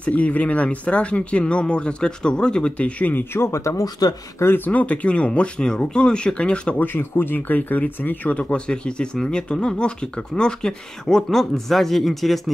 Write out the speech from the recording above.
И временами страшненький, но можно сказать, что вроде бы-то еще и ничего, потому что, как говорится, ну, такие у него мощные руки. Туловище, конечно, очень худенькое, и, как говорится, ничего такого сверхъестественного нету, но ножки как ножки, вот, но сзади интересный.